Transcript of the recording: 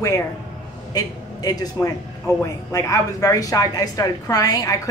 It just went away. Like, I was very shocked. I started crying. I